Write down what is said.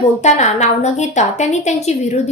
बोलताना नाव न घेता त्यांनी त्यांची विरोधी.